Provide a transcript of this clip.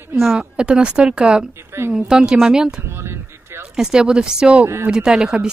Но это настолько тонкий момент. Если я буду все в деталях объяснять,